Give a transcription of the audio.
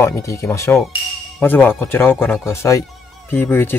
見ていきましょう。まずはこちらをご覧ください。PV1